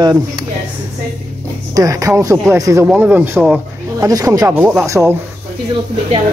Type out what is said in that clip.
The council places are one of them, so I just come to have a look, that's all. It's a little bit delicate.